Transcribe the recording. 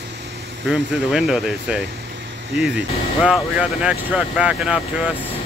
Boom through the window, they say. Easy. Well, we got the next truck backing up to us.